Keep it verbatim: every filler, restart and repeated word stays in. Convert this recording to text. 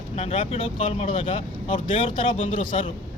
ನಾನು ರ್ಯಾಪಿಡೋಗೆ ಕಾಲ್ ಮಾಡಿದಾಗ ಅವ್ರು ದೇವ್ರ ಥರ ಬಂದರು ಸರ್.